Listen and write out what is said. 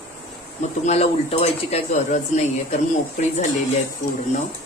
मग तुम्हाला उलटवायची काय गरज नाहीये, कारण मोकळी झालेली आहे पूर्ण.